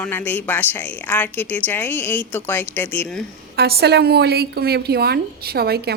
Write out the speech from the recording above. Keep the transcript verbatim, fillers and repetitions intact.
রওনা দেই বাসায়, আর কেটে যায় এই তো কয়েকটা দিন। আসসালামু আলাইকুম এভরিওয়ান, সবাই কেমন?